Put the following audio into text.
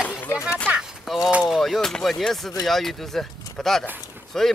也还大。哦，要是我年时的洋芋都是不大的，所以。